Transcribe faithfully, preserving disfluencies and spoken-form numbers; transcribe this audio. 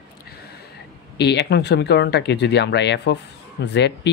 এই এক নং সমীকরণটাকে যদি আমরা F of Z P.